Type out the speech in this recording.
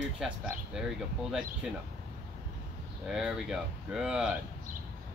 Your chest back. There you go. Pull that chin up. There we go. Good.